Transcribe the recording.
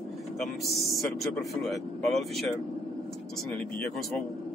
Tam se dobře profiluje Pavel Fischer, to se mně líbí, jako zvou.